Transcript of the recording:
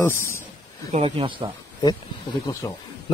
す。いただきました。え？おでこ賞。